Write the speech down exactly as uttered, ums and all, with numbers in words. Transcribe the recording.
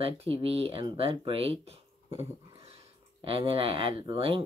Bud T V and Bud Break. And then I added the link.